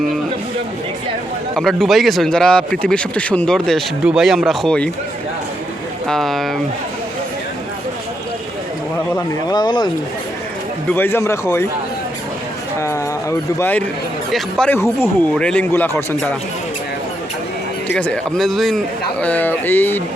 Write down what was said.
আমরা দুবাই গেছইন যারা, পৃথিবীর সবচেয়ে সুন্দর দেশ দুবাই আমরা কই। বলা নেই, আমরা বলা দুবাই যে আমরা কই, দুবাইর একবারে হুবহু রেলিংগুলা করছইন তারা। ঠিক আছে, আপনে যদি এই